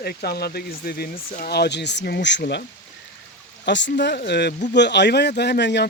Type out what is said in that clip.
Ekranlarda izlediğiniz ağacın ismi muşmula. Aslında bu ayvaya da hemen yan